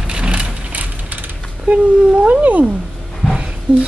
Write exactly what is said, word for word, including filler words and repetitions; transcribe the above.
Good morning.